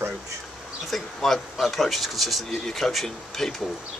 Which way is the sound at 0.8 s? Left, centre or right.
Centre.